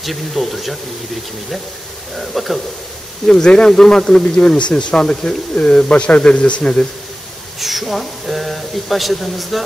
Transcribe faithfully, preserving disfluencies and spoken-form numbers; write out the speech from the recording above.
Cebini dolduracak bilgi birikimiyle. E, bakalım. Hocam, Zehre'nin durumu hakkında bilgi verir misiniz? Şu andaki e, başarı derecesi nedir? Şu an e, ilk başladığımızda